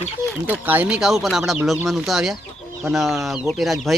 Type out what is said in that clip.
એમ તો કાયમિક આવું, પણ આપણા બ્લોગમાં નહોતા આવ્યા. પણ ગોપીરાજભાઈ.